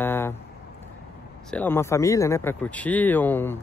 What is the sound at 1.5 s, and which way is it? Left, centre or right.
Speech, centre.